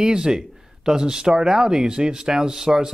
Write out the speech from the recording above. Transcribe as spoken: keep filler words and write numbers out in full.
Easy. Doesn't start out easy. It starts